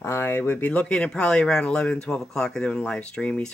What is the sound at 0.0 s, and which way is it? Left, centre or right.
Speech, left.